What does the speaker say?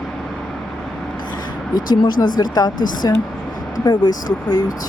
В які можна звертатися, тебе вислухають.